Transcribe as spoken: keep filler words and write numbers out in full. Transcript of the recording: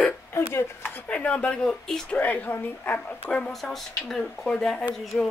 Okay, right now I'm about to go Easter egg hunting at my grandma's house. I'm gonna record that as usual.